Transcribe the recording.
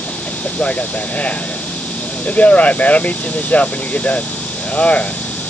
That's why I got that hat. It'll be all right, man. I'll meet you in the shop when you get done. All right.